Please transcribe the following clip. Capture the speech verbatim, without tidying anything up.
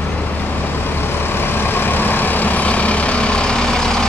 (no speech)